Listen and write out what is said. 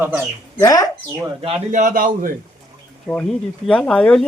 હે? ઓવે, ગાડી લેવા તો આવું છે. ચોહી રૂપિયા લાયો.